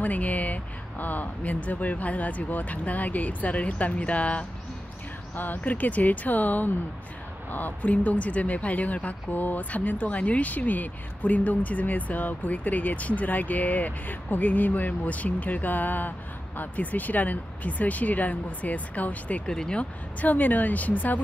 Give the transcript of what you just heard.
은행에 면접을 받아가지고 당당하게 입사를 했답니다. 그렇게 제일 처음 부림동 지점에 발령을 받고 3년 동안 열심히 부림동 지점에서 고객들에게 친절하게 고객님을 모신 결과 비서실이라는 곳에 스카웃이 됐거든요. 처음에는 심사부.